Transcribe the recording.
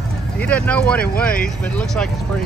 He doesn't know what it weighs, but it looks like it's pretty.